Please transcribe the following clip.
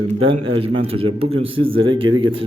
Ben Ercüment Hoca. Bugün sizlere geri getir.